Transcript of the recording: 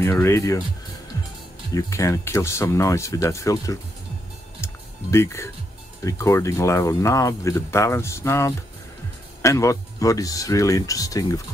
Your radio, you can kill some noise with that filter. Big recording level knob with a balance knob. And what is really interesting, of